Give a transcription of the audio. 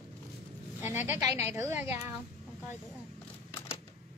Này nè, cái cây này thử ra không? Con coi thử.